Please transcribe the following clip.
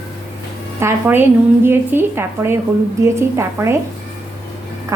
তারপরে নুন দিয়েছি, তারপরে হলুদ দিয়েছি, তারপরে।